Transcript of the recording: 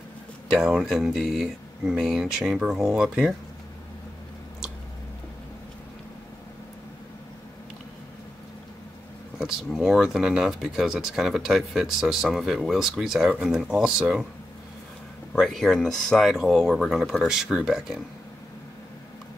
Down in the main chamber hole up here. That's more than enough because it's kind of a tight fit, so some of it will squeeze out. And then also right here in the side hole where we're going to put our screw back in.